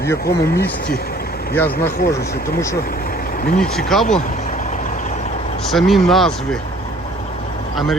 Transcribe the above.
В якому місті я знаходжуся, тому що мені цікаво самі назви.